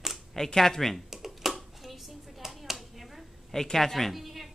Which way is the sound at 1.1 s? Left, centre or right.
Centre.